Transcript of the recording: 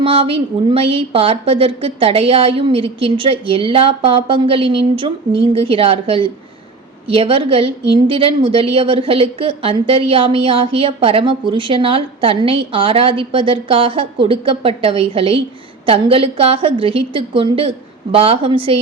ஆத்மாவின் உண்மையை பார்ப்பதற்குத் தடையாயுமிருக்கின்ற எல்லா பாபங்களினின்றும் நீங்குகிறார்கள். எவர்கள் இந்திரன் முதலியவர்களுக்கு அந்தர்யாமியாகிய பரம புருஷனால் தன்னை ஆராதிப்பதற்காகக் கொடுக்கப்பட்டவைகளை தங்களுக்காக கிரகித்துக் கொண்டு பாகம்.